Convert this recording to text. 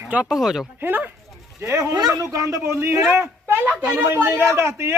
چپ ہو جاؤ۔ ہے نا؟ جے ہن مینوں گند بولی ہے نا، پہلاں تینوں میں اینی گل دستی۔